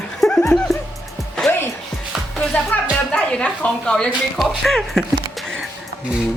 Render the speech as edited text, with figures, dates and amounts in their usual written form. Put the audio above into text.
เฮ้ยดูสภาพเดิมได้อยู่นะ ของเก่ายังมีครบ